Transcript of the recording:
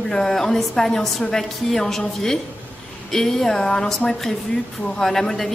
En Espagne, en Slovaquie en janvier et un lancement est prévu pour la Moldavie.